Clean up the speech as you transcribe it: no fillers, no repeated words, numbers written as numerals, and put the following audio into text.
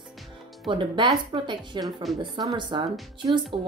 For the best protection from the summer sun, choose a